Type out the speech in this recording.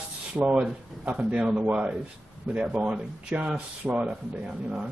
Slide up and down on the waves without binding. Just slide up and down, you know.